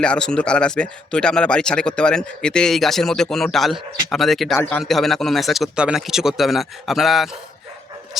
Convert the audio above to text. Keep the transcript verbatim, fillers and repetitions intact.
আরও সুন্দর কালার আসবে। তো এটা আপনারা বাড়ির ছাদে করতে পারেন। এতে এই গাছের মধ্যে কোনো ডাল আপনাদেরকে ডাল টানতে হবে না, কোনো ম্যাসাজ করতে হবে না, কিছু করতে হবে না। আপনারা।